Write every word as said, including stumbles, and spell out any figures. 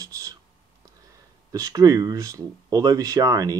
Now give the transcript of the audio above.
The screws, although they're shiny,